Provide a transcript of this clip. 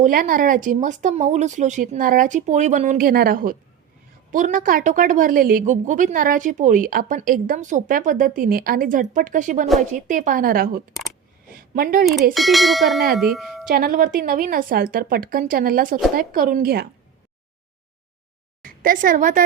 ओल्या नारळाची मस्त मऊ लुसलुशीत नारळाची पोळी बनवून घेणार आहोत. पूर्ण काटोकाट भरलेली गुबगुबीत नारळाची पोळी आपण एकदम सोप्या पद्धतीने आणि झटपट कशी बनवायची ते पाहणार आहोत. मंडळी, रेसिपी सुरू करण्याआधी चॅनलवरती नवीन असाल तर पटकन चॅनलला सबस्क्राईब करून घ्या. तर सर्वात